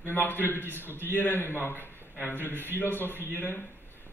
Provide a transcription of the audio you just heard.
Man mag darüber diskutieren, man mag darüber philosophieren.